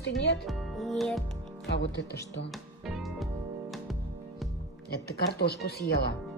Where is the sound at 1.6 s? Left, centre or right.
Left.